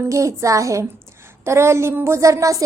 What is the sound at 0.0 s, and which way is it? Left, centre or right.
A woman's voice, right.